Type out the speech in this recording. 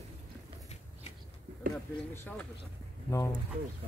Когда перемешал это, No.